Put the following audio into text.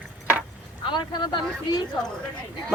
আমার খানা তো আমি ফ্রি খাবো।